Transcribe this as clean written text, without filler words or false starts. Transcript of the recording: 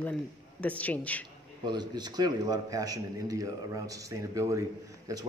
And this change? Well, there's clearly a lot of passion in India around sustainability. That's